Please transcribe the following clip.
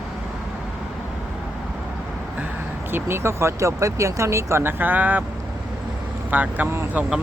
คลิปนี้ก็ขอจบไปเพียงเท่านี้ก่อนนะครับ ฝากส่งกำ